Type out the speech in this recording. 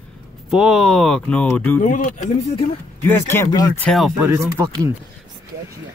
Fuck no, dude. No, let me see the camera. You guys can't really tell, but it's fucking sketchy.